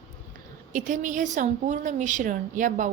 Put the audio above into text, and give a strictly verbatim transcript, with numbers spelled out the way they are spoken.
इथे मी हे संपूर्ण मिश्रण या बाउल.